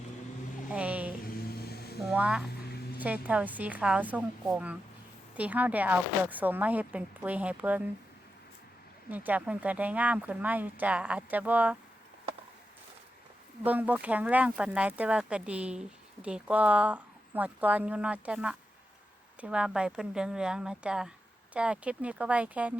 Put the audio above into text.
ไอ้หัวไชเท้าสีขาวทรงกลม ที่เฮาได้เอาเปลือกส้มมาเฮ็ดเป็นปุ๋ยให้เพิ่น นี่จ้ะ เพิ่นก็ได้งามขึ้นมาอยู่จ้ะ อาจจะบ่เบิ่งบ่แข็งแรงปานใด แต่ว่าก็ดีกว่างวดก่อนอยู่เนาะจ้ะเนาะ ที่ว่าใบเพิ่นเหลืองๆ นะจ้ะ จ้า คลิปนี้ก็ไว้แค่นี้